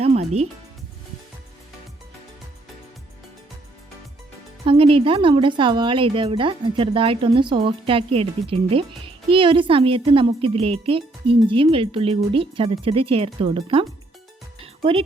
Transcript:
മതി. അങ്ങനെ ഇതാ നമ്മുടെ സവാള ഇതവിടെ ചെറുതായിട്ടൊന്ന് സോഫ്റ്റാക്കി എടുത്തിട്ടുണ്ട്. ഈ ഒരു സമയത്ത് നമുക്കിതിലേക്ക് ഇഞ്ചിയും വെളുത്തുള്ളി കൂടി ചതച്ചത് ചേർത്ത് കൊടുക്കാം. ഒരു